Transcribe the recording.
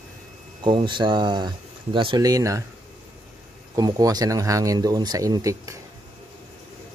Kung sa gasolina, kumukuha siya ng hangin doon sa intake.